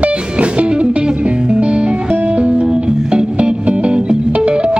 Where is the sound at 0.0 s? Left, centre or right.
Right.